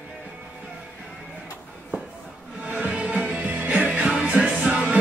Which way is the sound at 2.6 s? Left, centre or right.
Right.